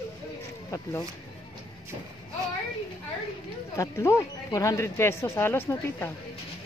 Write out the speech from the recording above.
Tatlo. Tatlo. 400 pesos. Halos na, tita.